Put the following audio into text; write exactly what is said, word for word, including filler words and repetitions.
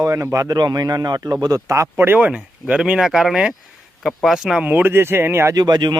હોય અને ભાદરવા મહિનાનો આટલો બધો તાપ પડ્યો હોય ને, ગરમીના કારણે કપાસના મૂળ જે છે એની આજુબાજુમાં.